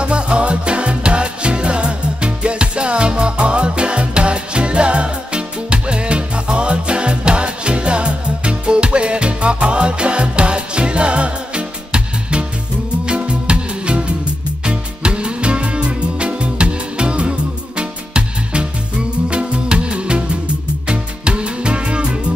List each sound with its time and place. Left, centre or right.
0.0 s music: right